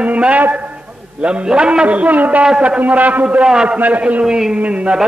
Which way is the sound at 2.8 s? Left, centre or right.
Right.